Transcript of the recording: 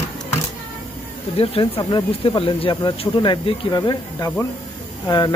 তো dear friends, আপনারা বুঝতে পারলেন যে আপনারা ছোটো নাইফ দিয়ে কীভাবে ডাবল।